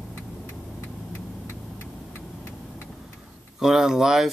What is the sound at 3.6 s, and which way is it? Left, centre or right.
Speech, centre.